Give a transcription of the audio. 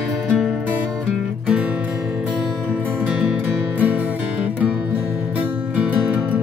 (no speech)